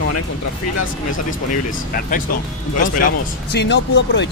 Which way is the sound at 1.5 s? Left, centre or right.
Left.